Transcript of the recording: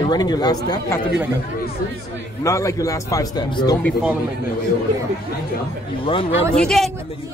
Running your last step has to be like a, not like your last 5 steps. Don't be falling like this. You run, run, run. You did.